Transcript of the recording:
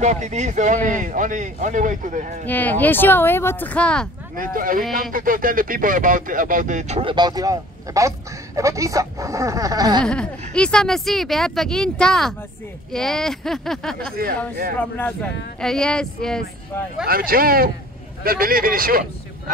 This is the only way to the 예, ישוע אוהב אותך. We come to tell the people about the truth, about Isa. עיסא מסיח, بحبك انت. 예. Messiah, yeah. From Nazareth. Yes. I'm Jew that believe in Yeshua.